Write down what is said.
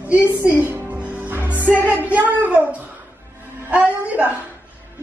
Ici, serrez bien le ventre. Allez, on y va.